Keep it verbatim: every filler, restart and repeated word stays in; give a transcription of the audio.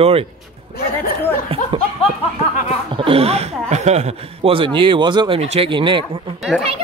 Story. Yeah, that's good. I like that. Wasn't you, was it? Let me check your neck.